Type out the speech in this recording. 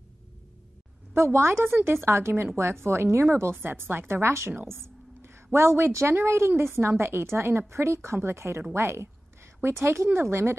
But why doesn't this argument work for enumerable sets like the rationals? Well, we're generating this number eta in a pretty complicated way. We're taking the limit